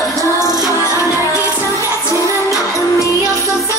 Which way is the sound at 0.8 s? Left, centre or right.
Left.